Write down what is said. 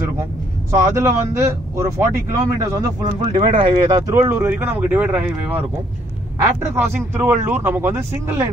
இருக்கும். ஸோ அதில் வந்து ஒரு 40 கிலோமீட்டர்ஸ் வந்து full and full divider highway தான். திருவள்ளூர் வரைக்கும் நமக்கு டிவைடர் ஹைவேவாக இருக்கும். ஆஃப்டர் கிராசிங் திருவள்ளூர் நமக்கு வந்து சிங்கிள் லைன்.